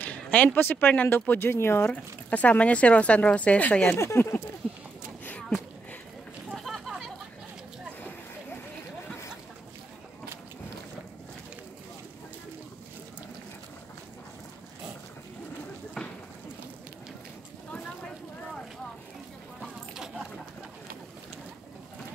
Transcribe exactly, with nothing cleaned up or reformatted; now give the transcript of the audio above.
Ayan po si Fernando Poe Junior Kasama niya si Rosan Roces. Ayan.